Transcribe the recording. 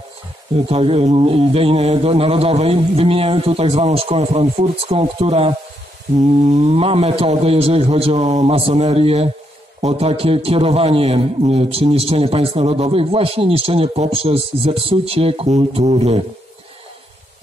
tak, idei narodowej. Wymieniają tu tak zwaną szkołę frankfurcką, która ma metodę, jeżeli chodzi o masonerię, o takie kierowanie czy niszczenie państw narodowych, właśnie niszczenie poprzez zepsucie kultury.